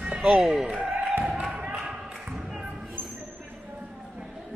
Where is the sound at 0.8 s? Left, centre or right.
Right.